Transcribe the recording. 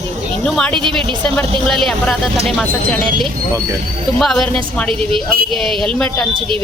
ಇನ್ನೂ ಮಾಡಿದ್ದೀವಿ. ಡಿಸೆಂಬರ್ ತಿಂಗಳಲ್ಲಿ ಅಪರಾಧ ತಡೆ ಮಾಸಾಚರಣೆಯಲ್ಲಿ ತುಂಬ ಅವೇರ್ನೆಸ್ ಮಾಡಿದ್ದೀವಿ. ಅವರಿಗೆ ಹೆಲ್ಮೆಟ್ ಹಂಚಿದ್ದೀವಿ.